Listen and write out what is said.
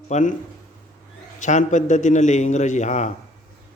पण छान पद्धतीनं लिही इंग्रजी. हां.